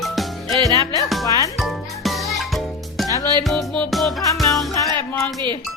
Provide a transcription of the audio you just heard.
เออนับแล้วขวัญ นับเลยมูบมูบมูบห้ามมองห้ามแอบมองดิ